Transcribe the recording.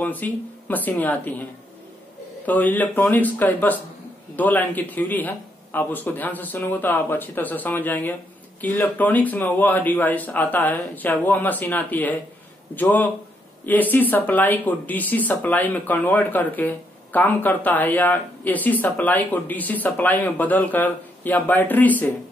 कौन सी मशीनें आती हैं। तो इलेक्ट्रॉनिक्स का बस दो लाइन की थ्योरी है, आप उसको ध्यान से सुनोगे तो आप अच्छी तरह से समझ जाएंगे कि इलेक्ट्रॉनिक्स में वह डिवाइस आता है, चाहे वह मशीन आती है जो एसी सप्लाई को डीसी सप्लाई में कन्वर्ट करके काम करता है, या एसी सप्लाई को डीसी सप्लाई में बदल कर, या बैटरी से।